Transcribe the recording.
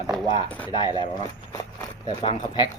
ดูว่าจะได้อะไรบ้างเนาะ แต่ฟังเขาแพ็ค